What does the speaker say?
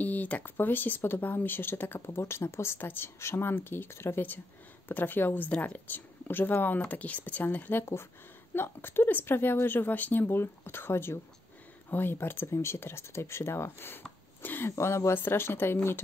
I tak, w powieści spodobała mi się jeszcze taka poboczna postać szamanki, która, wiecie, potrafiła uzdrawiać. Używała ona takich specjalnych leków, no, które sprawiały, że właśnie ból odchodził. Oj, bardzo by mi się teraz tutaj przydała, bo ona była strasznie tajemnicza.